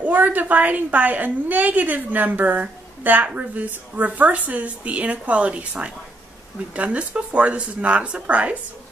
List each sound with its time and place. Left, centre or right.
0.0 s a woman's voice: right